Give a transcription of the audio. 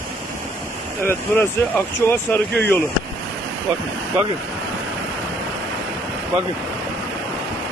Evet, burası Akçaova Sarıköy yolu. Bakın, bakın. Bakın.